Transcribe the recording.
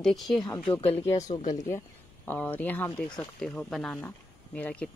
देखिए अब जो गल गया सो गल गया। और यहाँ आप देख सकते हो बनाना मेरा कितना।